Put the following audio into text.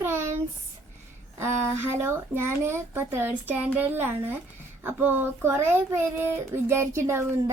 Friends, hello. ഞാൻ ഇപ്പോൾ third സ്റ്റാൻഡേർഡിലാണ്. അപ്പോൾ കുറേ പേര് വിചാരിക്കുന്നുണ്ടാവും എന്താ.